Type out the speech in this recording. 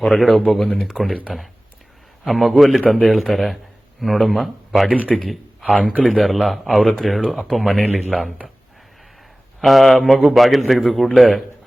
ಹೊರಗಡೆ ಒಬ್ಬ ಬಂದು ನಿಂತ್ಕೊಂಡಿರ್ತಾನೆ. ಆ ಮಗುವಲ್ಲಿ ತಂದೆ ಹೇಳ್ತಾರೆ, ನೋಡಮ್ಮ, ಬಾಗಿಲು ತೆಗಿ, ಆ ಅಂಕಲ್ ಇದ್ದಾರಲ್ಲ ಅವ್ರ ಹತ್ರ ಹೇಳು ಅಪ್ಪ ಮನೆಯಲ್ಲಿ ಇಲ್ಲ ಅಂತ. ಆ ಮಗು ಬಾಗಿಲು ತೆಗೆದು ಕೂಡಲೇ.